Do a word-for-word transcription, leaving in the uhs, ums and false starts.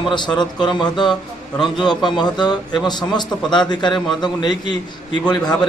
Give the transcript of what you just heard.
ଆମର ଶରତ କର ମହୋଦୟ, ରଞ୍ଜୁ ଅପା ମହୋଦୟ ଏବଂ ସମସ୍ତ ପଦାଧିକାରୀ ମହୋଦୟଙ୍କୁ ନେଇକି କିଭଳି ଭାବରେ।